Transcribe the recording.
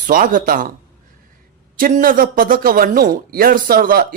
ಸ್ವಾಗತ. ಚಿನ್ನದ ಪದಕವನ್ನು 2000.